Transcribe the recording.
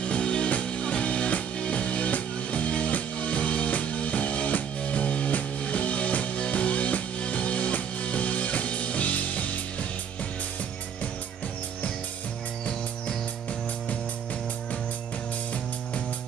(no speech)